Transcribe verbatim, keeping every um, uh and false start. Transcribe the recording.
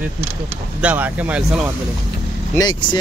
Давай aka, mayli, salomat bo'ling. Nexia.